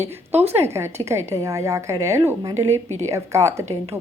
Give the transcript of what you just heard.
30ခန့်ထိခိုက်ဒဏ်ရာရခဲ့တယ်လို့မန္တလေး PDF ကသတင်းထုတ်